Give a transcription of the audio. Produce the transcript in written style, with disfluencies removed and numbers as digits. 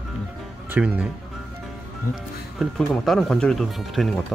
재밌네. 응? 근데 보니까 막 다른 관절에도 더 붙어 있는 것 같다.